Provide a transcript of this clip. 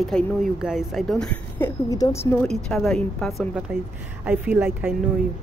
I know you guys. I don't we don't know each other in person, but I feel like I know you.